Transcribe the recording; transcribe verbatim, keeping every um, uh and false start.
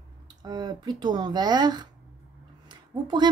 euh, plutôt en vert. Vous pourrez